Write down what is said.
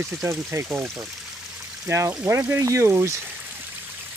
It doesn't take over. Now, what I'm going to use